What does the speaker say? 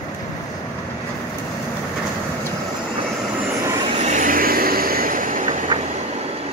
(no speech)